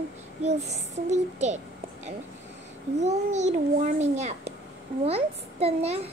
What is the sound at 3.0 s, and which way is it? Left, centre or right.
A woman's voice, right.